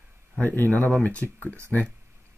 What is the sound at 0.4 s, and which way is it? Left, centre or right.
Speech, left.